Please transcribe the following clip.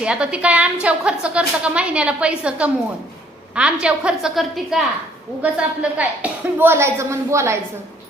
आता ती काय आमच्यावर खर्च करतं का महिन्याला पैसे कमवून? आमच्यावर खर्च करते का? उगाच आपलं काय बोलायचं म्हण बोलायचं.